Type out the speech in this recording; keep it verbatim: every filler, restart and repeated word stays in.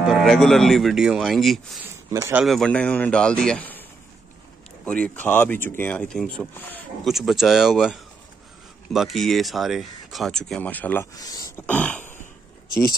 पर regularly video आएंगी। मेरे ख्याल में वंडा इन्होंने डाल दिया और ये खा भी चुके हैं, I think so. कुछ बचाया हुआ है, बाकी ये सारे खा चुके हैं माशाल्लाह। चीज़।